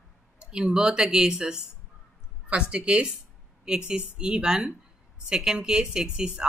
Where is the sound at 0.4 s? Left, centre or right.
Centre.